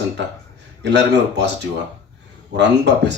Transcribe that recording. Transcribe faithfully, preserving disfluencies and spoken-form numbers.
எல்லாருமே ஒரு பாசிட்டிவாக, ஒரு அன்பாக பேச.